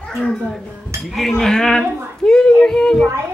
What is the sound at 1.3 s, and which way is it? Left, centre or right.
A woman's voice, centre.